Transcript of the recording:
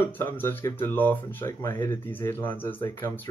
Sometimes I just have to laugh and shake my head at these headlines as they come through.